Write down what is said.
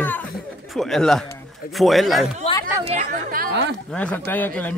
Fuela. Fuela. Cuarta hubiera contado. No esa talla que le